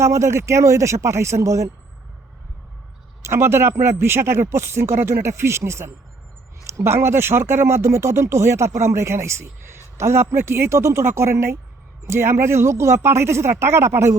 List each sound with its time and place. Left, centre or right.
0.0 s speech: right
3.2 s speech: right